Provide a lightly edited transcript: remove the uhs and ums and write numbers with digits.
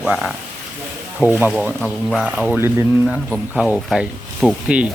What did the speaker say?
ว่า โทรมาบอกนะครับผมว่าเอาลินลินนะครับผมเข้าไปปลูกที่